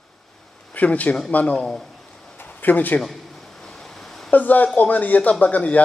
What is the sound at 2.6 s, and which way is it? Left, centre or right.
Speech, left.